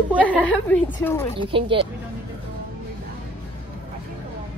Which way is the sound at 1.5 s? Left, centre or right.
Centre.